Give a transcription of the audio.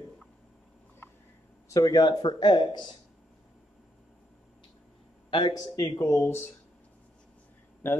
So we got for x, x equals, now